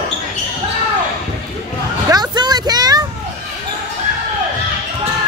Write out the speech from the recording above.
Go to it, Cam.